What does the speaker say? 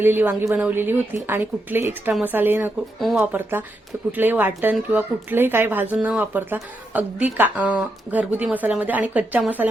वांगी बनवलेली होती आणि कुठलेही एक्स्ट्रा मसाले नको वापरता, कुठलंही वाटण किंवा कुठलंही काही भाजून न वापरता अगदी घरगुती मसाल्यामध्ये आणि कच्च्या मसाल्या.